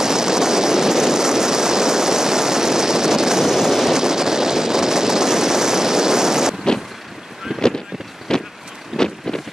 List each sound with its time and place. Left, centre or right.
0.0 s vehicle: centre
8.3 s boat: centre
8.9 s wind: centre